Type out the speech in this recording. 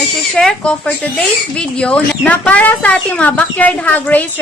I-share ko for today's video na para sa ating mga backyard hog raiser.